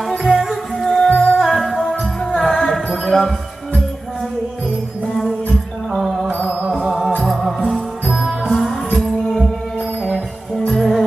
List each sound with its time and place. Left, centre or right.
0.2 s music: centre
0.8 s music: centre
1.4 s music: centre
5.9 s music: centre
6.3 s music: left
6.7 s music: centre
9.2 s music: centre